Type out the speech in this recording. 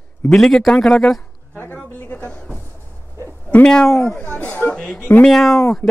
बिल्ली के कान खड़ा कर, म्याऊं म्याऊं।